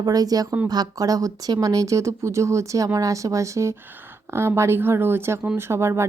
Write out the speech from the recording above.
তারপরে যে এখন ভাগ করা হচ্ছে, মানে যেহেতু পুজো হচ্ছে, আমার আশেপাশে বাড়িঘর রয়েছে, এখন সবার বাড়ি।